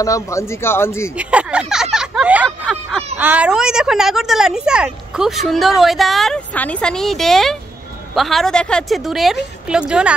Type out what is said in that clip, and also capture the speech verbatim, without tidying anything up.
নাম ভাঞ্জিকা আঞ্জি। আর ওই দেখো নাগরদোলা নিসার। খুব সুন্দর weather, Sunny Sunny day, পাহাড়ও দেখাচ্ছে দূরের লোকজন।